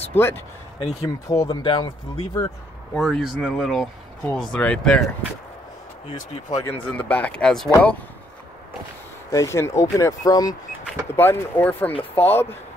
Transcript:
Split, and you can pull them down with the lever or using the little pulls right there. USB plugins in the back as well. Now you can open it from the button or from the fob.